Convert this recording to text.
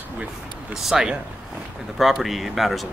With the site and the property, it matters a